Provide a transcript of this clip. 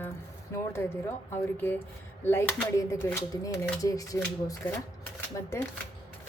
ನೋಡ್ತಾ ಇದ್ದೀರೋ ಅವರಿಗೆ ಲೈಕ್ ಮಾಡಿ ಅಂತ ಕೇಳ್ಕೊತೀನಿ ಎನರ್ಜಿ ಎಕ್ಸ್ಚೇಂಜ್ಗೋಸ್ಕರ. ಮತ್ತು.